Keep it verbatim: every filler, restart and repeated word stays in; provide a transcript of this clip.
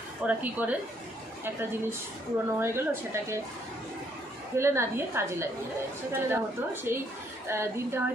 ওরা কী করে, একটা জিনিস পুরনো হয়ে গেল, সেটাকে ফেলে না দিয়ে কাজে লাগিয়ে দেয়। সেখানে হতো সেই দিনটা হয়।